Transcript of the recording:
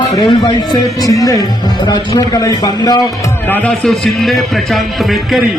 रविबाई सेठ शिंदे, राजेश्वर कलाई बांधव, दादासो शिंदे, प्रशांत मेटकरी.